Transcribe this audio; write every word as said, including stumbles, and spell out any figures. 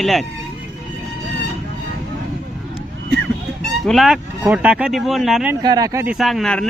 तुला खोटा कधी बोलणार नाही आणि खरा कधी सांगणार नाही.